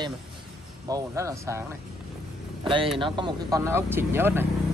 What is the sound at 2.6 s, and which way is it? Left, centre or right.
Speech, centre.